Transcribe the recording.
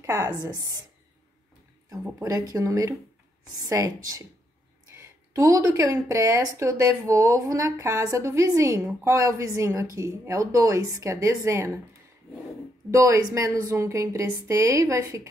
Casas. Então, vou pôr aqui o número 7. Tudo que eu empresto, eu devolvo na casa do vizinho. Qual é o vizinho aqui? É o 2, que é a dezena. 2 menos 1 que eu emprestei vai ficar